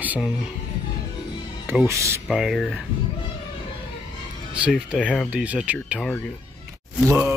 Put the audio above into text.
Some ghost spider. See if they have these at your Target. Love.